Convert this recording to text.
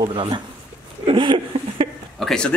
Hold it on. Okay, so